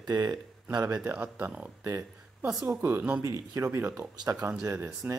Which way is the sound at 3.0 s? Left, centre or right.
Right.